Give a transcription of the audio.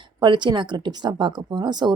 பளிச்சுன்னு ஆக்குற டிப்ஸ் தான் பார்க்க போகிறோம். ஸோ.